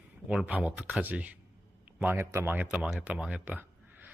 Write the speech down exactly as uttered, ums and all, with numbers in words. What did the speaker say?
오늘 밤 어떡하지? 망했다, 망했다, 망했다, 망했다.